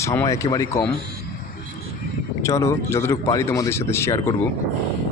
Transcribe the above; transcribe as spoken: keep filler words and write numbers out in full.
সময় একেবারেই কম, চলো যতটুকু পারি তোমাদের সাথে শেয়ার করব।